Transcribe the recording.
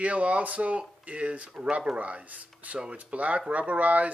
Scale also is rubberized, so it's black rubberized.